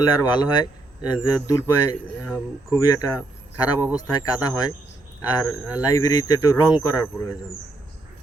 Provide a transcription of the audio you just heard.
আর ভালো হয়। যে দুলপায় খুবই একটা খারাপ অবস্থায় কাদা হয়, আর লাইব্রেরিতে একটু রং করার প্রয়োজন।